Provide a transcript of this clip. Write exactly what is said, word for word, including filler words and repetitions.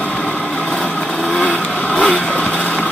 (no speech)